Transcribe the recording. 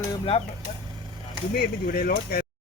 ลืมรับ คือมีดมันอยู่ในรถไง